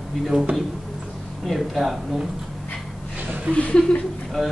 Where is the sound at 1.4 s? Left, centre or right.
Centre.